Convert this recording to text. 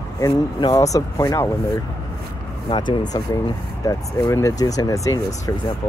And, you know, also point out when they're not doing something that's, when they're doing something that's dangerous. For example.